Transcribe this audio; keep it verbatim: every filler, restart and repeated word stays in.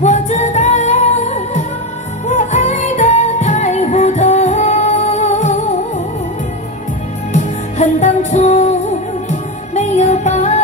我知道我爱得太糊涂，恨当初没有把。